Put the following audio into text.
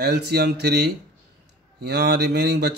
LCM 3, यहाँ remaining बचा।